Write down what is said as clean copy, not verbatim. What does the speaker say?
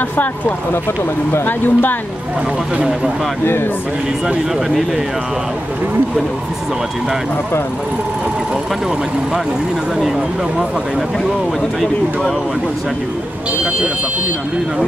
Wanafatwa Wanafuatwa majumbani. Majumbani. Wanafuata ni majumbani. Yes. Nilizani labda ni ile ya kwenye ofisi za watendaji. Hapana. Okay, kwa upande wa majumbani mimi nadhani muda mwafaka inabidi wao wajitahidi kumbe wao waandikishaji kati ya saa 12 na nusu.